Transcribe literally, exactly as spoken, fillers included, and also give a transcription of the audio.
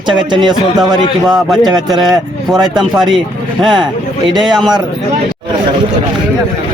বাচ্চা কাচ্চা নিয়ে চলতে পারি কিংবা বাচ্চা কাচ্চারে পড়াইতাম পারি, হ্যাঁ, এটাই আমার।